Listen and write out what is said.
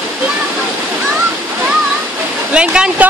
Le encantó.